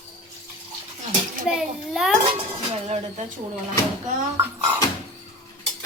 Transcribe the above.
വെള്ളം. വെള്ളം എടുത്ത് ചൂടുവെള്ളം കൊടുക്കാം.